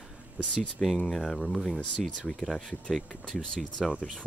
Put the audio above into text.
The seats being, removing the seats, we could actually take two seats out. There's